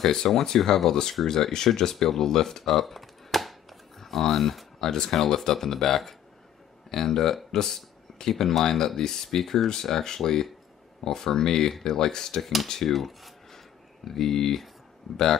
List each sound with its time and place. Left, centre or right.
0.0 s speech: centre
4.7 s speech: centre
12.4 s speech: centre
12.6 s speech: centre
12.9 s speech: centre